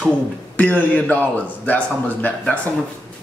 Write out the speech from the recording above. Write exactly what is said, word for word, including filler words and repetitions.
Two billion dollars. That's how much. That's how much.